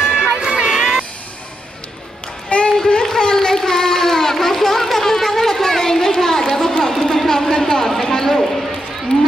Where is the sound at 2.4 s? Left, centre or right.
Left.